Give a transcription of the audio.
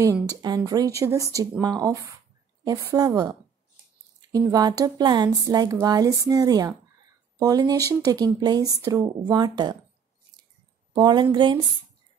Wind and reach the stigma of a flower. In water plants like Vallisneria, pollination taking place through water. Pollen grains.